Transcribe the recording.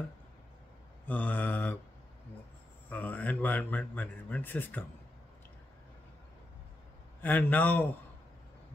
Environment Management System. And now